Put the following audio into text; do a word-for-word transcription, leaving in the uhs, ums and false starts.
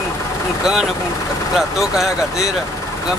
Com cana, com trator, carregadeira.